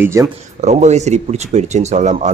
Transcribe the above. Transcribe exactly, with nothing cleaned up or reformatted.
BGM ரொம்பவே சரி பிடிச்சி போயிடுச்சுன்னு சொல்லலாம்.